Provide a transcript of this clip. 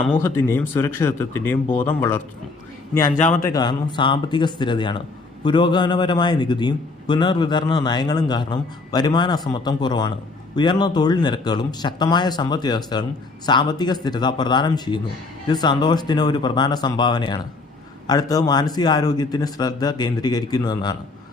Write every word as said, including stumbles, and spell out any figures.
സമൂഹത്തിന്റെയും സുരക്ഷിതത്വത്തിന്റെയും ബോധം വളർത്തുന്നു. ഇനി അഞ്ചാമത്തെ കാരണം സാമ്പത്തിക സ്ഥിരതയാണ്. പുരോഗമനപരമായ നികുതിയും പുനർവിതരണ നയങ്ങളും കാരണം വരുമാന അസമത്വം കുറവാണ്. ഉയർന്ന തൊഴിൽ നിരക്കുകളും ശക്തമായ സമ്പദ് വ്യവസ്ഥകളും സാമ്പത്തിക സ്ഥിരത പ്രദാനം ചെയ്യുന്നു. ഇത് സന്തോഷത്തിന് ഒരു പ്രധാന സംഭാവനയാണ്. അടുത്തത് മാനസികാരോഗ്യത്തിന് ശ്രദ്ധ കേന്ദ്രീകരിക്കുന്നു എന്നാണ്.